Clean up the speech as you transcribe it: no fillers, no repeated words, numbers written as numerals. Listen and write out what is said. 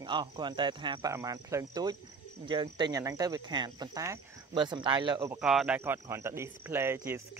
អស់គ្រាន់តែថាបរិមាណភ្លើងទូចយើងទិញអាហ្នឹងទៅវាខាតប៉ុន្តែបើសំដៅលើឧបករណ៍ដែលគាត់គ្រាន់តែ display ជា